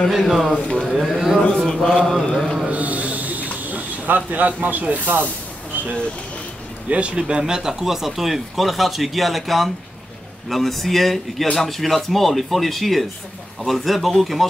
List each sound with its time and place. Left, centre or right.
0.1 s speech: centre
1.5 s mantra: centre
2.7 s snake: right
6.9 s speech: right; by 14.4 s centre